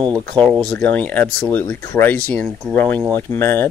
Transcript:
All the corals are going absolutely crazy and growing like mad.